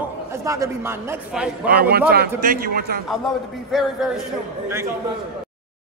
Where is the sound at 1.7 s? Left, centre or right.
Right.